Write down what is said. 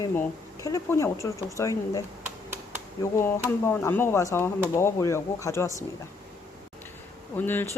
뭐 캘리포니아 어쩌고저쩌고 써있는데 요거 한번 안 먹어봐서 한번 먹어보려고 가져왔습니다. 오늘.